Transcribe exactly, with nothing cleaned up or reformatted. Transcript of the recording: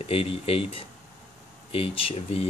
eighty-eight H V.